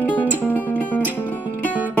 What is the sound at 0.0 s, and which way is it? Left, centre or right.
Music, left.